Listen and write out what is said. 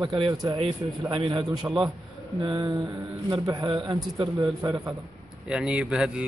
La carrière تاعي في العامين هادو ان شاء الله نربح un titre للفريق هذا. يعني بهذا.